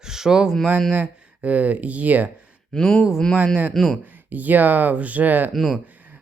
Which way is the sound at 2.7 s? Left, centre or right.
Centre.